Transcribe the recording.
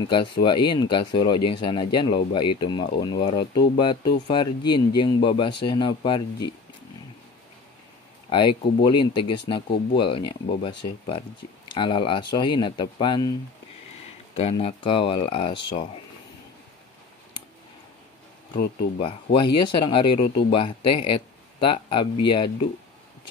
Kaswain kasuro jeung sanajan loba itu maun warotubatu farjin jeung babaseuhna farji. Ai kubulin tegasna kubulnya babaseuh farji. Alal asohi netepan kana kawal asoh rutubah. Wahia sareng ari rutubah teh eta abyadu.